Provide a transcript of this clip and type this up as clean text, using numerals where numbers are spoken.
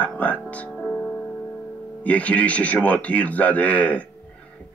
شهوت. یکی ریششو با تیغ زده.